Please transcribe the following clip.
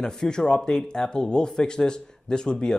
In a future update, Apple will fix this. This would be a